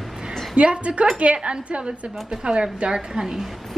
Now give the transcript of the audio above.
You have to cook it until it's about the color of dark honey.